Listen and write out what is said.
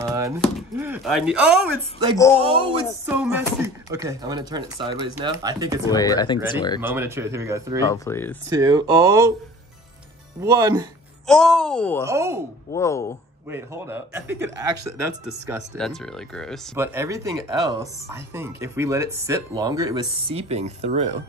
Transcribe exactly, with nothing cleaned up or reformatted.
On. I need, oh, it's like, oh, oh it's so messy. Okay, I'm gonna turn it sideways now. I think it's gonna work. Wait, I think Ready? This works. Moment of truth. Here we go. Three. Oh, please. Two, oh, one. Oh! Oh! Whoa. Wait, hold up. I think it actually, that's disgusting. That's really gross. But everything else, I think if we let it sit longer, it was seeping through.